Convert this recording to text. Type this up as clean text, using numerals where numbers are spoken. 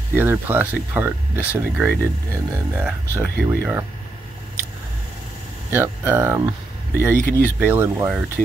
The other plastic part disintegrated, and then so here we are. Yep. But yeah, you can use Bailing wire too.